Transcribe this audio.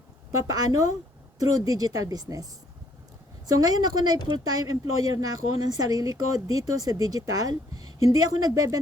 Papaano? Through digital business. So ngayon ako na full-time employer na ako ng sarili ko dito sa digital. Hindi ako nagbebenta.